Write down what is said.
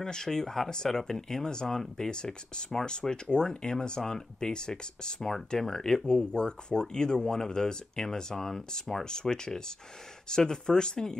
I'm going to show you how to set up an AmazonBasics Smart Switch or an AmazonBasics Smart Dimmer. It will work for either one of those Amazon Smart Switches. So the first thing